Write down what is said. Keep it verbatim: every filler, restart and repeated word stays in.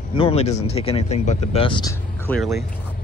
Normally doesn't take anything but the best, clearly.